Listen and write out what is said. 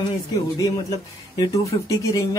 इसकी हुडी मतलब ये 250 की रेंज में।